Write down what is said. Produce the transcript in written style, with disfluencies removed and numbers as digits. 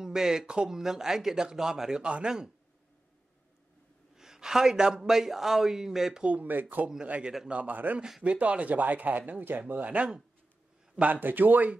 មេឃុំនឹងឯងគេដឹកនាំអារឿងអស់ហ្នឹងហើយ ដើម្បីឲ្យមេភូមិមេឃុំនឹងឯងគេដឹកនាំអស់ហ្នឹង វាតតែចវាយខេត្តហ្នឹងវាចេះមើលអាហ្នឹងបានទៅជួយ។